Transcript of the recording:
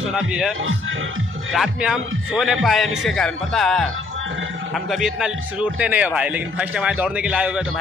सोना भी है। रात में हम सो नहीं पाए हम इसके कारण, पता है हम कभी इतना उठते नहीं है भाई, लेकिन फर्स्ट टाइम आए दौड़ने के लिए आए हुए तो।